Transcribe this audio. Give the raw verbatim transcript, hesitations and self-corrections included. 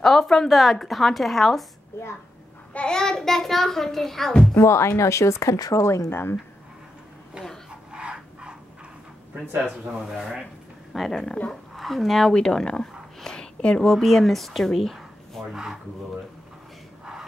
Oh, from the haunted house? Yeah. That, that, that's not haunted house. Well, I know. She was controlling them. Yeah. Princess or something like that, right? I don't know. No. Now we don't know. It will be a mystery. Or you could Google it.